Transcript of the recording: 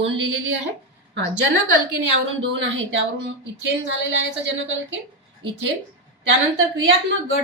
लिहिलेली आहे. हा जनक अल्केन यावरून दोन आहे, त्यावरून इथेन झालेला आहे याचा जनक अल्केन इथेन. त्यानंतर क्रियात्मक गट.